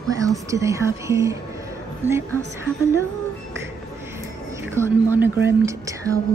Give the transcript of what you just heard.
What else do they have here? Let us have a look. You've got monogrammed towels.